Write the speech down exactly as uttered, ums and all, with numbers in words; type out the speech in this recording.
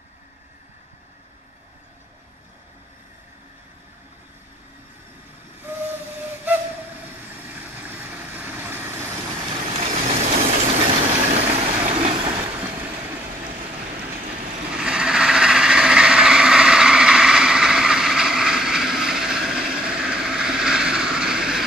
(no speech)